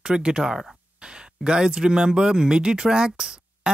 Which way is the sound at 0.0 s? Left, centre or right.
Centre.